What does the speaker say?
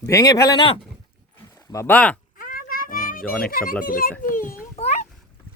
ভেঙে ফেলে না বাবা। যে অনেক শাপলা তুলেছে।